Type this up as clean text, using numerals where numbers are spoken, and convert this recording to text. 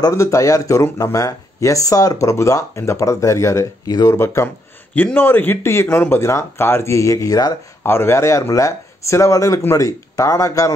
தொடர்ந்து தயாரித்து வரும் நம்ம SR பிரபு தான் இந்த படத்தை தயாரிக்கிறார். இது ஒரு பக்கம். இன்னொரு ஹிட் இயக்குனரும் பார்த்தீங்கன்னா கார்த்தியை இயக்குகிறார். அவர் வேற யாரும் இல்லை, சில வருடங்களுக்கு முன்னாடி டானாக்காரன்.